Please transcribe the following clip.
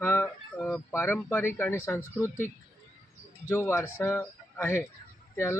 हा पारंपरिक आणि सांस्कृतिक जो वारसा आहे त्याला.